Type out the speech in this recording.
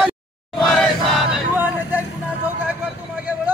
युवा नेते कुणाल भाऊ गायकवाड, तुम आगे बढ़ो.